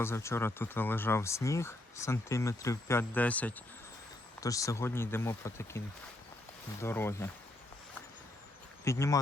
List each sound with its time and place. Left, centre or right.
0.0 s speech: centre
6.8 s speech: centre
8.8 s speech: centre